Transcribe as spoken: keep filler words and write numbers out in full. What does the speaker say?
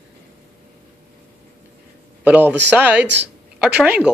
But all the sides are triangles.